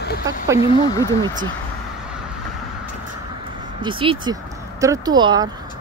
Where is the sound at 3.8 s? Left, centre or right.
Centre.